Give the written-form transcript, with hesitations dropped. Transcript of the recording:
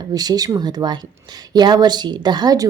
विशेष महत्त्व आहे. यावर्षी 10 जून.